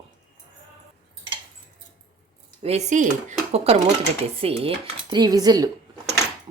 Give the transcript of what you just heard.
వేసి కుక్కర్ మూత పెట్టేసి 3 విజిల్లు.